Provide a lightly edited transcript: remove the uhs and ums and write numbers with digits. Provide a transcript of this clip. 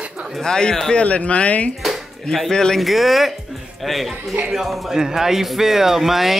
How you feeling, man? You feeling good? Hey. How you feel, man?